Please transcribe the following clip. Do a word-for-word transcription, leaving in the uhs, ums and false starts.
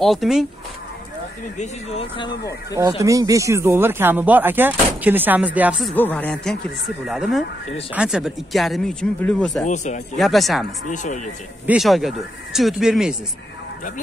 Olti ming olti ming besh yuz dollar kami bor. Olti ming besh yuz dollar kami bor aka, kelishamiz deyapsiz. Bu variantni ham kelishsak bo'ladimi? Kelishamiz. Qancha, bir ikki yarim ming, uch ming puli bo'lsa. Bo'lsa aka. Gaplashamiz. besh oygacha. besh oyga dur. Ichi o'tib bermaysiz.